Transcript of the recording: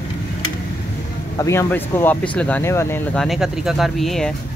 अभी हम इसको वापस लगाने वाले हैं। लगाने का तरीकाकार भी ये है।